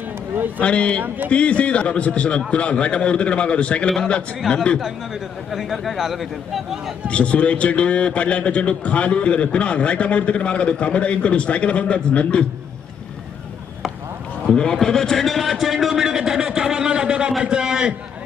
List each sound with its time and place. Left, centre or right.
0.6 s a man's voice: left
4.4 s a man's voice: centre
7.1 s a man's voice: left
14.5 s a man's voice: centre